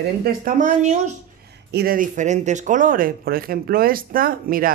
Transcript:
Diferentes tamaños y de diferentes colores. Por ejemplo, esta, mirad.